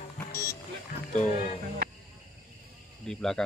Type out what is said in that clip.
Tuh. Di belakang.